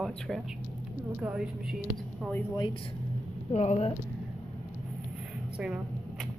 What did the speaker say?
Oh, it's crashed. Look at all these machines, all these lights, look at all that. So you know.